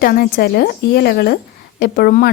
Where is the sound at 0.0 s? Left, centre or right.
Left.